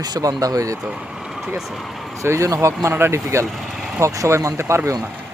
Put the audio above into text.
বান্দা হয়ে যেত, ঠিক আছে? সো এই জন্য হক মানাটা ডিফিকাল্ট, হক সবাই মানতে পারবেও না।